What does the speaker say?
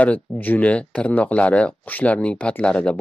Juni, tirnoqlari, qushlarning patlarida.